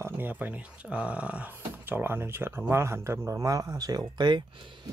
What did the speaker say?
Ini apa ini? Colokan ini juga normal, handrem normal, AC oke.